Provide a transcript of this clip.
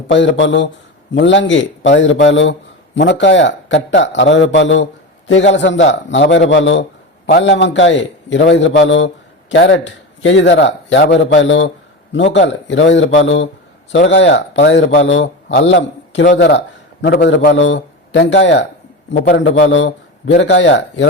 35 రూపాయలు, ముల్లంగి 15 రూపాయలు, మునక్కాయ కట్ట 60 రూపాయలు, తీగలసంద 40 రూపాయలు, పాలె వంకాయ 25 రూపాయలు, క్యారెట్ కేజీ ధర 50 రూపాయలు, నూకల్ 25 రూపాయలు, సొరకాయ 15 రూపాయలు, అల్లం కిలో ధర 110 రూపాయలు, టెంకాయ 32 రూపాయలు, బీరకాయ.